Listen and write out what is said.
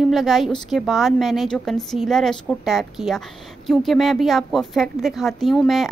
लगाई, उसके बाद मैंने जो कंसीलर है उसको टैप किया, क्योंकि मैं अभी आपको इफ़ेक्ट दिखाती हूँ। मैं